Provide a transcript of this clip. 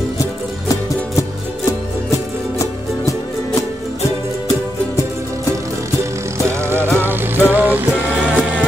That I'm talking.